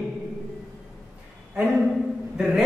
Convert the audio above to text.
And the